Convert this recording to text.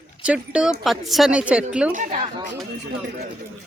చుట్టూ పచ్చని చెట్లు.